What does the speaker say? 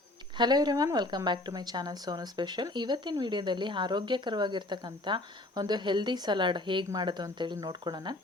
Hello everyone, welcome back to my channel Sonu Special. ಇವತ್ತಿನ ವಿಡಿಯೋದಲ್ಲಿ ಆರೋಗ್ಯಕರವಾಗಿರ್ತಕ್ಕಂಥ ಒಂದು ಹೆಲ್ದಿ ಸಲಾಡ್ ಹೇಗೆ ಮಾಡೋದು ಅಂತೇಳಿ ನೋಡ್ಕೊಳ್ಳೋಣ.